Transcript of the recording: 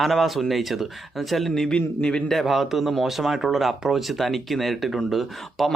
ഷാനവാസ് ഉന്നയിച്ചത്. എന്നുവെച്ചാൽ നിവിന്റെ ഭാഗത്തു നിന്ന് മോശമായിട്ടുള്ളൊരു അപ്രോച്ച് തനിക്ക് നേരിട്ടിട്ടുണ്ട്.